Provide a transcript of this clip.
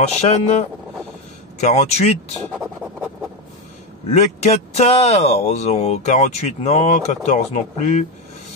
Enchaîne. 48. Le 14. 48 non, 14 non plus.